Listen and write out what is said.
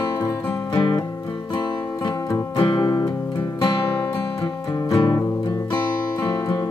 (no speech)